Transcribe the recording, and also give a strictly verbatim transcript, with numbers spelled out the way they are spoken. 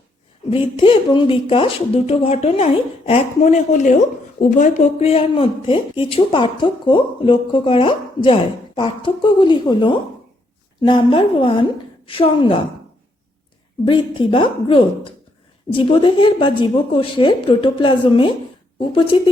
বৃদ্ধি এবং বিকাশ দুটো ঘটনাই এক মনে হলেও উভয় প্রক্রিয়ার মধ্যে কিছু পার্থক্য লক্ষ্য করা যায়। পার্থক্যগুলি হল, নাম্বার ওয়ান, সংজ্ঞা। বৃদ্ধি বা গ্রোথ জীবদেহের বা জীবকোষের প্রোটোপ্লাজমে উপচিতি।